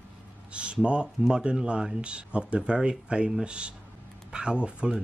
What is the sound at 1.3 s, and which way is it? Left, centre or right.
Speech, centre.